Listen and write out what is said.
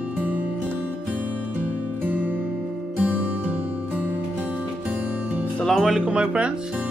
Assalamu alaikum my friends.